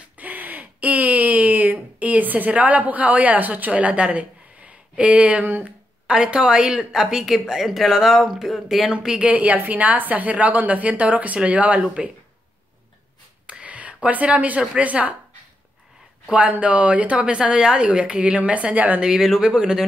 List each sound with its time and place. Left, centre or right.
0.2 s a sound: right
5.6 s a woman's voice: centre
9.2 s a woman's voice: right
13.5 s whispering: right
14.0 s a woman's voice: right
16.3 s a woman's voice: right
18.9 s a woman's voice: centre